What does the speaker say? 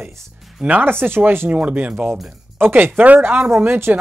Not a situation you want to be involved in. Okay, third honorable mention.